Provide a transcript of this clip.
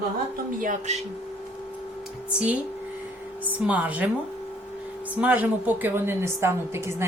Багато м'якші. Ці смажимо. Смажимо, поки вони не стануть такі, знаєте,